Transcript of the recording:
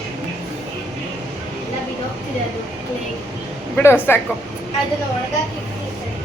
ಎಲ್ಲ ಬಿದ್ದೋಗ್ತಿದೆ ಅದು ಕ್ಲೇ. ಬಿಡು, ಸಾಕು. ಅದನ್ನು ಒಣಗಾಕಿ.